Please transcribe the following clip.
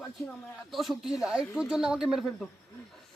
পারছি না, এত শক্তিশালী, আর একটুর জন্য আমাকে মেরে ফেলতো।